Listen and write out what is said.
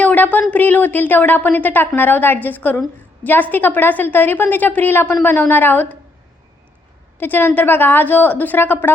जेवढ्या पण फ्रील होतील तेवढा आपण इथं टाकणार आहोत ॲडजस्ट करून. जास्ती कपडा असेल तरी पण त्याच्या फ्रील आपण बनवणार आहोत. त्याच्यानंतर बघा, हा जो दुसरा कपडा.